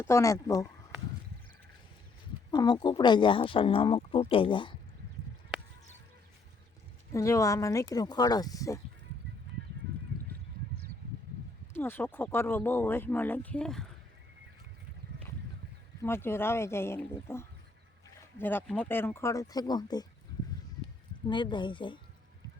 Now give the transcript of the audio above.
તો ને જ બહુ અમુક ઉપડે જાય અસલ ને અમુક તૂટે જાય. જો આમાં નીકળ્યું ખડસ છે. આ ચોખ્ખો કરવો બહુ વહેમાં લાગીએ. મજૂર આવે જાય એક દી તો જરાક મોટેરું ખડ થઈ ગયું તે નિદાઈ જાય.